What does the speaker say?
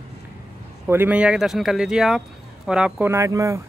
होली मैया के दर्शन कर लीजिए आप। और आपको नाइट में।